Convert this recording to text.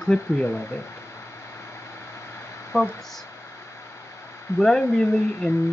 Clipreel of it. Folks, what I really, in